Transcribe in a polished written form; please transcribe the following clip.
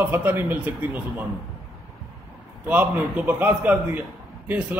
फतह नहीं मिल सकती मुसलमानों को, तो आपने उनको बर्खास्त कर दिया कि।